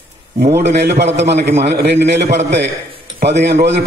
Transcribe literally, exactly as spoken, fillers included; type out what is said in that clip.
మూడు నెలలు పడతాయి మనకి, రెండు నెలలు పడతాయి, పదిహేను రోజులు.